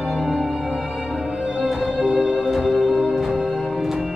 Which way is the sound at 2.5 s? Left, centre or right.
Centre.